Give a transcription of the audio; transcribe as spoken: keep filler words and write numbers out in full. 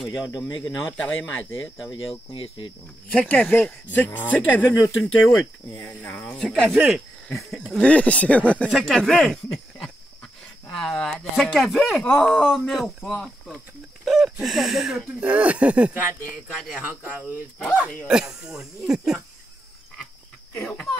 João Domingo não, tava aí mais eu, tava eu conhecido. Você quer ver? Você, você quer ver meu trinta e oito? É, não. Você quer ver? Vixe. Você quer ver? Ah, você quer ver? Oh, meu fósforo. Você quer ver meu trinta e oito? Cadê, cadê? Arranca o da corneta. Eu